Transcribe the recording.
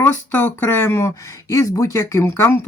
Просто окремо, і з будь-яким компотом.